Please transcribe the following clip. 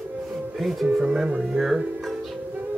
Painting from memory here.